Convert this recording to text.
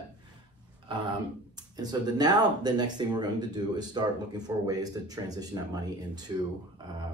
And so now the next thing we're going to do is start looking for ways to transition that money into